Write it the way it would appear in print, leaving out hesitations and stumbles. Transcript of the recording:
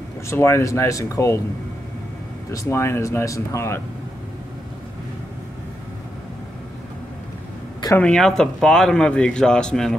Which the line is nice and cold. This line is nice and hot. Coming out the bottom of the exhaust manifold.